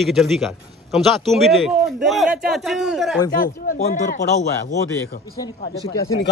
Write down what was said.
ठीक है, जल्दी कर। हमजा, तुम भी देख। वो अंदर ही है चाचू। ओए, वो अंदर पड़ा हुआ है, वो देख। इसे निकालो। इसे कैसे निकाल?